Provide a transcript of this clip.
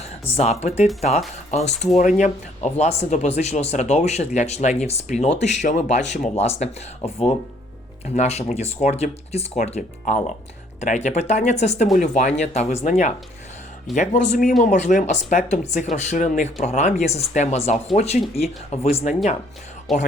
Запити та створення власне доброзичливого середовища для членів спільноти, що ми бачимо власне в нашому Діскорді Allo. Третє питання — це стимулювання та визнання. Як ми розуміємо, можливим аспектом цих розширених програм є система заохочень і визнання.